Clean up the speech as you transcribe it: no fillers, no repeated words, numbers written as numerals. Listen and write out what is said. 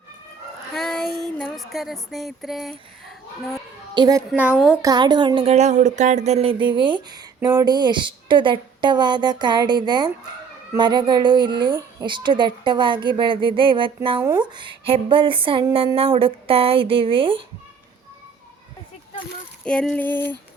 Hi, ನಮಸ್ಕಾರ ಸ್ನೇಹಿತರೆ. ಇವತ್ತು ನಾವು ಕಾಡು ಹಣ್ಣುಗಳ ಹುಡುಕಾಟದಲ್ಲಿದ್ದೀವಿ. ನೋಡಿ, ಎಷ್ಟು ದಟ್ಟವಾದ ಕಾಡಿದೆ, ಮರಗಳು ಇಲ್ಲಿ ಎಷ್ಟು ದಟ್ಟವಾಗಿ ಬೆಳೆದಿದೆ. ಇವತ್ತು ನಾವು ಹೆಬ್ಬಲ್ಸ್ ಹಣ್ಣನ್ನು ಹುಡುಕ್ತಾ ಇದ್ದೀವಿ. ಎಲ್ಲಿ?